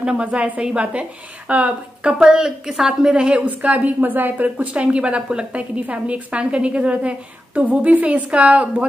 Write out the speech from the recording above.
अपना मजा है, सही बात है। कपल के साथ में रहे उसका भी एक मजा है, पर कुछ टाइम के बाद आपको लगता है कि नहीं, फैमिली एक्सपैंड करने की जरूरत है, तो वो भी फेज का बहुत।